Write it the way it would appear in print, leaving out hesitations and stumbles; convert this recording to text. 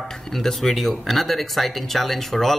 In this video, another exciting challenge for all.